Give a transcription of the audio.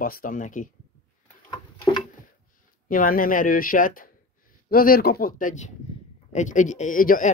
Basztam neki. Nyilván nem erőset, de azért kapott egy.